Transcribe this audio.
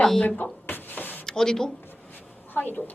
안 될까? 어디도? 하의도.